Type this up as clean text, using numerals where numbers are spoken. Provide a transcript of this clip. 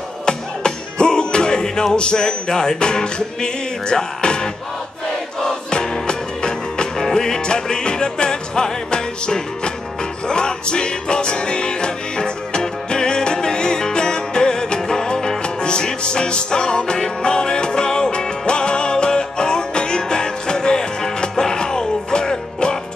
Hoe kun je nou zeggen dat je niet geniet? Wie het bliede bent, hij mij ziet. Want tepels liegen niet. Door de wind en door de kou. Je ziet ze staan met man en vrouw. Alle ogen die bent gericht. Behalve op.